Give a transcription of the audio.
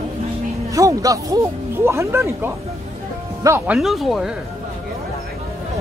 형, 나 소화한다니까? 나 완전 소화해.